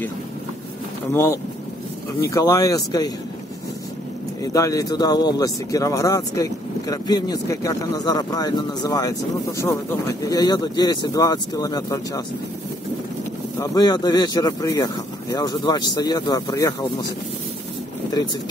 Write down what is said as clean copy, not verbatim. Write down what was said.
Мол, в Николаевской и далее туда в области Кировоградской, Кропивницкой, как она зараз правильно называется. Ну то что вы думаете, я еду 10-20 километров в час. Абы я до вечера приехал. Я уже 2 часа еду, а приехал, может, 30.